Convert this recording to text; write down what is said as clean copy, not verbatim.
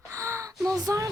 Nazar.